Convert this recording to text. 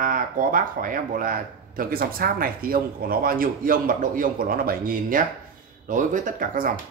Có bác hỏi em bảo là thường cái dòng sáp này thì ion của nó bao nhiêu? Ion, mật độ ion của nó là 7.000 nhé. Đối với tất cả các dòng.